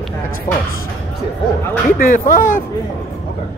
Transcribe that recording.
That's false. You said 4. He did 5. Okay.